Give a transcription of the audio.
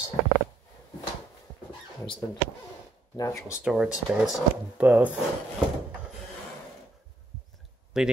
There's the natural storage space on both.